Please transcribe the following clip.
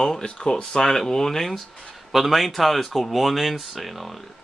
It's called Silent Warnings, but the main title is called Warnings. So, you know.